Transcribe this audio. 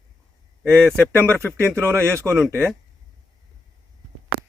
September 15లోనో వేసుకొని ఉంటే.